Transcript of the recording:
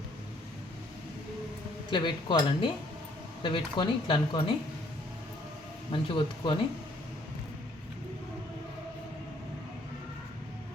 ఇట్లా పెట్టుకోవాలండి. ఇట్లా పెట్టుకొని ఇట్లా అనుకొని మంచిగా ఒత్తుకొని.